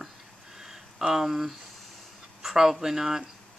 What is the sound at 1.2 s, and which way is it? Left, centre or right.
Speech, centre.